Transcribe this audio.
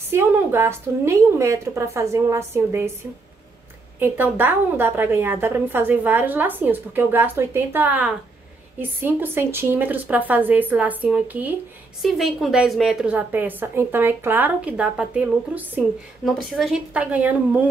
Se eu não gasto nem um metro pra fazer um lacinho desse, então dá ou não dá pra ganhar? Dá pra me fazer vários lacinhos, porque eu gasto 85 centímetros pra fazer esse lacinho aqui. Se vem com 10 metros a peça, então é claro que dá pra ter lucro sim. Não precisa a gente tá ganhando muito.